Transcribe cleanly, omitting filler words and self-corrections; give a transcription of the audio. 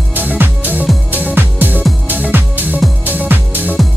(no speech)